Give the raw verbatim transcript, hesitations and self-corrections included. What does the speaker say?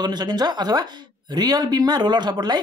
गर्न सकिन्छ अथवा रियल बिममा रोलर सपोर्टलाई।